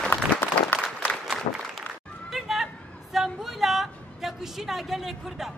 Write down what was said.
Şirnex sembola têkoşîna gelê Kurd e.